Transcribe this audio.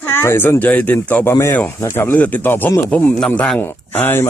ใครสนใจติดต่อป้าแมวนะครับหรือติดต่อผมผมนำทางให้มา